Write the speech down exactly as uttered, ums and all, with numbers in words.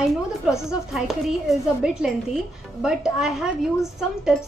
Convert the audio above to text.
I know the process of Thai curry is a bit lengthy, but I have used some tips.